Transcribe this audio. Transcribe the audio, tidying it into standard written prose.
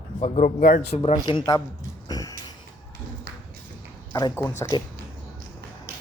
Pag group guard, sobrang kintab. Aray ko, ang sakit.